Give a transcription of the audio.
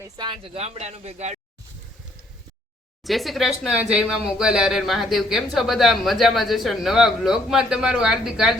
સાંજ ગામડાનું બે ગાડ. જય શ્રી કૃષ્ણ, જય માં મોગલ, હર હર મહાદેવ. કેમ છો બધા? મજામાં જશો? નવા વ્લોગમાં તમારું હાર્દિક હાર્દિક.